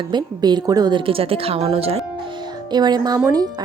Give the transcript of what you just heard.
বের করে ওদেরকে যাতে খাওয়ানো যায়। এবারে মামনি।